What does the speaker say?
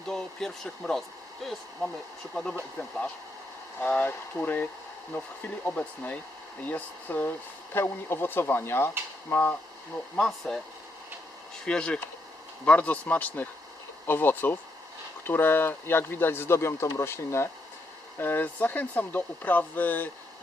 Do pierwszych mrozów. To jest, mamy przykładowy egzemplarz, który no, w chwili obecnej jest w pełni owocowania, ma no, masę świeżych, bardzo smacznych owoców, które jak widać zdobią tą roślinę. Zachęcam do uprawy.